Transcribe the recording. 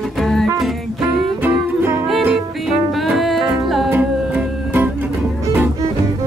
I can't give you anything but love.